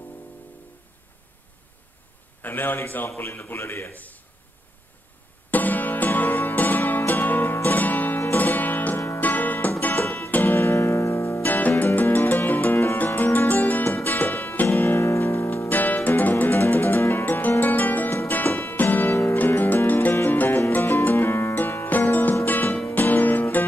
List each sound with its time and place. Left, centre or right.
2.4 s speech: left
3.9 s a man's voice: left
5.5 s music: left
8.9 s music: left
9.2 s music: left
10.6 s music: left
11.4 s music: left
15.0 s music: left
19.0 s music: left
19.3 s music: left
21.8 s music: left